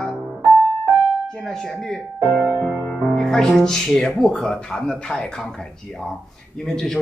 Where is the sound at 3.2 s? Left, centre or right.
Centre.